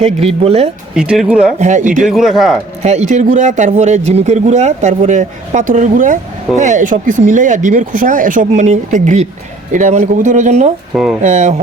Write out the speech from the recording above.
Grid বলে। ইটের গুঁড়া? হ্যাঁ, ইটের গুঁড়া খায়। হ্যাঁ, ইটের গুঁড়া, তারপরে ঝিনুকের গুঁড়া, তারপরে পাথরের গুঁড়া, হ্যাঁ, সব কিছু মিলাই আর ডিমের খোসা, এসব মানে একটা গ্রিড। এটা মানে কবুতরের জন্য।